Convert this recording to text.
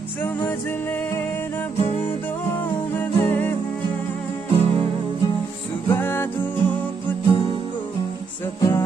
समझ लेना बूंदों में मैं हूँ, सुबह धूप तुमको सता।